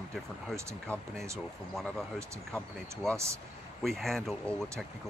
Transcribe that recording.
different hosting companies or from one other hosting company to us. We handle all the technical